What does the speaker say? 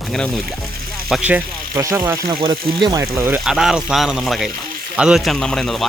അങ്ങനെയൊന്നുമില്ല. പക്ഷേ പ്രഷർ റാഷിനെ പോലെ തുല്യമായിട്ടുള്ള ഒരു അടാറ സാധനം നമ്മുടെ കയ്യിലുണ്ട്. അത് വെച്ചാണ് നമ്മുടെ ഇന്നത്തെ.